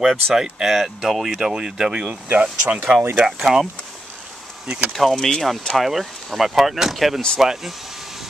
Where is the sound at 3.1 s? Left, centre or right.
Right.